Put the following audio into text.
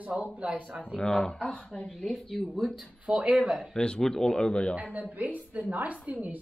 Whole place, I think, but, ach, they've left you wood forever. There's wood all over, yeah. And the nice thing is,